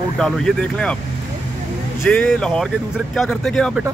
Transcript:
Vote डालो। ये देख लें आप, ये लाहौर के दूसरे क्या करते क्या आप बेटा?